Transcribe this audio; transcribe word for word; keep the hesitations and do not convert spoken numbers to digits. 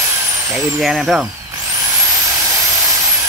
Chạy im ra anh em thấy không?